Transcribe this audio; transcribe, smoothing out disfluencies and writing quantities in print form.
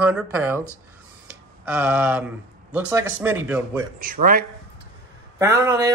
100 pounds. Looks like a Smittybilt winch, right? Found it on